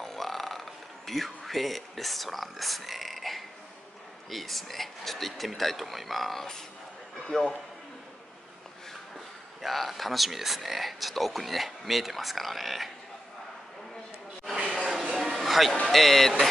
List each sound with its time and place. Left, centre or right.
0.0 s a sound: centre
4.3 s speech: centre
7.3 s a man's voice: centre
9.1 s speech: centre
14.7 s a sound: centre
15.1 s music: centre
15.9 s speech: centre